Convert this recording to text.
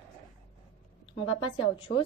On va passer à autre chose.